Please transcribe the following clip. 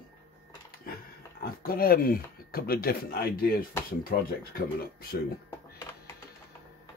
I've got a couple of different ideas for some projects coming up soon.